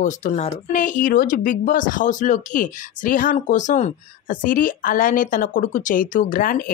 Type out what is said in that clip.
వస్తున్నారు. ఈ రోజు బిగ్ బాస్ హౌస్లోకి శ్రీహాన్ కోసం సిరి అలానే తన కొడుకు చైతు గ్రాండ్.